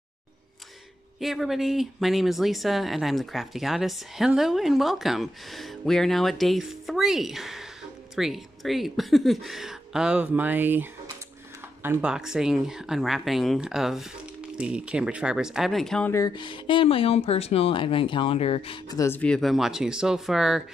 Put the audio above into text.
Hey everybody, my name is Lisa and I'm the Crafty Goddess. Hello and welcome. We are now at day three of my unboxing, unwrapping of the Cambridge Fibers Advent Calendar and my own personal Advent Calendar. For those of you who have been watching so far,